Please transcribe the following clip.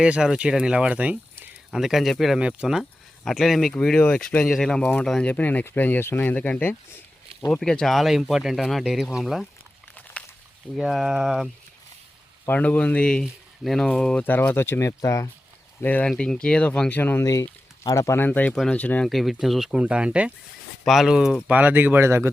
ఒకటేసారి వచ్చి ఇక్కడ నిలబడతాయి. అందుకని చెప్పి ఇక్కడ మేపుతున్నా. అట్లనే మీకు వీడియో ఎక్స్ప్లెయిన్ చేసేలా బాగుంటుందని చెప్పి నేను ఎక్స్ప్లెయిన్ చేస్తున్నా. ఎందుకంటే ఓపిక చాలా ఇంపార్టెంట్ అన్న డైరీ ఫామ్లో. ఇక పండుగ ఉంది, నేను తర్వాత వచ్చి మేపుతా, లేదంటే ఇంకేదో ఫంక్షన్ ఉంది, ఆడ పని అంతా అయిపోయిన వచ్చినాక వీటిని చూసుకుంటా అంటే పాల దిగుబడి తగ్గుతుంది.